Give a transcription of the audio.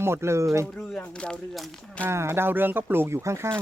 หมดเลย ดาวเรืองดาวเรือง ดาวเรืองก็ปลูกอยู่ข้างๆ